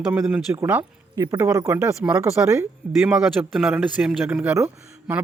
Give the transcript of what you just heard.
నుంచి కూడా ఇప్పటి వరకు అంటే మరొకసారి ధీమాగా చెప్తున్నారండి సీఎం జగన్ గారు. మన.